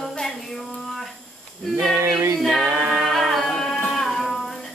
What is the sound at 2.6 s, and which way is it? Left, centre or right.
A capella, right.